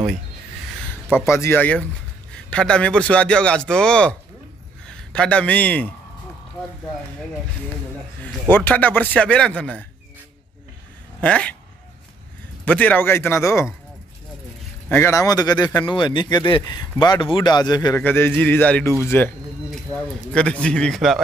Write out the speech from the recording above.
भाई पापा जी आ गए। ठाडा में बरसवा दिया होगा आज तो, ठाडा में और ठाडा बरसिया बेरा तने हैं बतेरा होगा इतना तो। घड़ा में तो कदे फिर है नहीं, कदे बाढ़ बूढ़ आ जाए, फिर कदे जीरी जारी डूब जाए, कदे जीरी खराब।